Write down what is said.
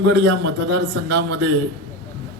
या मतदारसंघामध्ये.